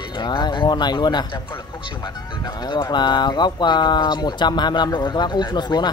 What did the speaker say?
Đấy, ngon này luôn này. Đấy, hoặc là góc 125 độ các bác úp nó xuống này.